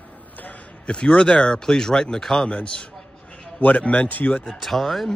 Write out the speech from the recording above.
If you were there, please write in the comments what it meant to you at the time.